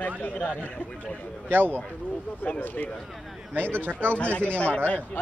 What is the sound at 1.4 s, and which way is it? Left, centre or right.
Speech, right.